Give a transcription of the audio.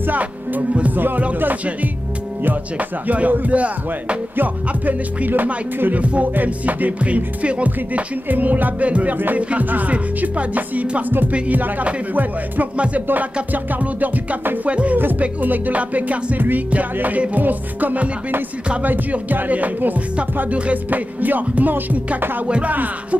Ça. Yo, Lord Jerry. Yo, check ça. Yo, yo. Ouais. Yo, à peine ai-je pris le mic que les faux MC dépriment. Fais rentrer des thunes et mon label verse des primes. Tu sais, je suis pas d'ici parce qu'en pays la café fouette. Planque ma zèbre dans la cafetière car l'odeur du café fouette. Respecte au mec de la paix car c'est lui qui a les réponses. Comme un ébéniste, il travaille dur, gars les réponses. T'as pas de respect, yo, mange une cacahuète. Fils. Faut